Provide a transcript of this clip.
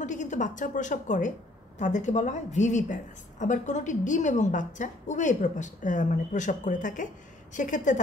কোনোটি কিন্তু বাচ্চা প্রসব করে, তাদেরকে বলা হয় ভিভিপ্যারাস। আবার কোনোটি ডিম এবং বাচ্চা উভয়ই মানে প্রসব করে থাকে, সেক্ষেত্রে।